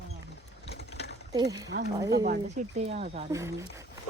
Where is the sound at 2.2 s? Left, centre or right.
Right.